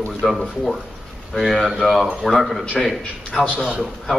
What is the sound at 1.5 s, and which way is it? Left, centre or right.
Speech, centre.